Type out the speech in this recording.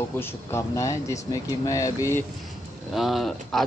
को शुभकामनाएं, जिसमें कि मैं अभी आज।